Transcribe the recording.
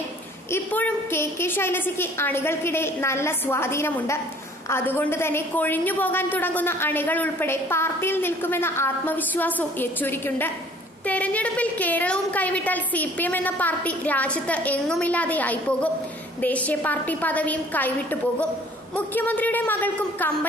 ഇപ്പോഴും KK ശൈലജയ്ക്ക് അണികൾക്കിടയിൽ നല്ല സ്വാധീനമുണ്ട്. അതുകൊണ്ട് തന്നെ കൊഴിഞ്ഞു പോകാൻ തുടങ്ങുന്ന അണികൾ ഉൾപ്പെടെ പാർട്ടിയിൽ നിൽക്കുമെന്ന ആത്മവിശ്വാസവും യെച്ചൂരിക്കുണ്ട്. തെരഞ്ഞെടുപ്പിൽ കേരളവും കൈവിട്ടാൽ CPM എന്ന പാർട്ടി രാജ്യത്ത് എങ്ങുമില്ലാതെയായി പോകും. ദേശീയ പാർട്ടി പദവിയും കൈവിട്ടു പോകും. മുഖ്യമന്ത്രിയുടെ മകൾക്കും കമ്പനി